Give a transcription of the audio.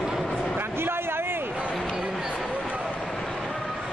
Tranquilo ahí, David.